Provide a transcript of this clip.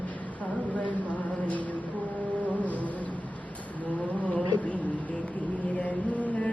അവൾ മാഞ്ഞു പോ നോവിന്റെ തീരങ്ങൾ.